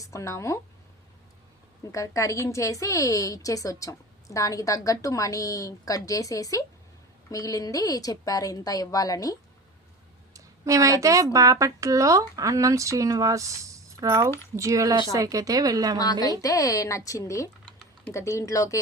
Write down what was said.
తీసుకున్నాము. ఇంకా కరిగించేసి ఇచ్చేసి వచ్చాం. దానికి తగ్గట్టు మనీ కట్ చేసేసి మిగిలింది చెప్పారు ఎంత ఇవ్వాలని. మేమైతే బాపట్లలో అన్నం శ్రీనివాసరావు జ్యువెలర్స్ అయితే వెళ్ళామండి. మాకైతే నచ్చింది. ఇంకా దీంట్లోకి.